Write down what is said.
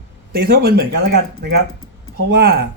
ตีซะว่ามันเหมือนกันแล้วกันนะครับ เพราะว่า